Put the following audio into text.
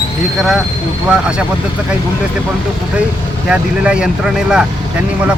हे करा, उठवा, अशा पद्धतीचं काही बोलले असते, परंतु कुठेही त्या दिलेल्या यंत्रणेला त्यांनी मला.